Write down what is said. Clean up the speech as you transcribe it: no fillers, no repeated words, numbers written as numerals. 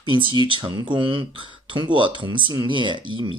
并其成功通过同性恋移民。